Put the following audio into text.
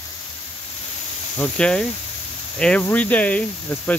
Okay? Every day, especially.